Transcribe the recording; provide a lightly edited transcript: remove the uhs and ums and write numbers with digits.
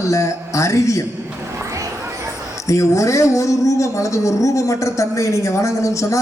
அல்ல, அறிவியல். நீங்க ஒரே ஒரு ரூபம் அல்லது ஒரு ரூபமற்ற தன்மையை நீங்க வணங்கணும்னு சொன்னா.